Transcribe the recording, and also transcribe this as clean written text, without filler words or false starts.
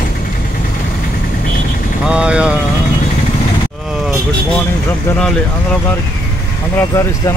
Good morning from Tenali, Andhra Paris. Tenali.